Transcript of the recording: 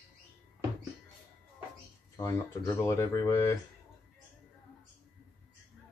Trying not to dribble it everywhere.